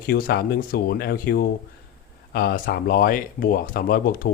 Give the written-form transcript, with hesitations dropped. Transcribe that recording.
310 LQ 300บวก300บวก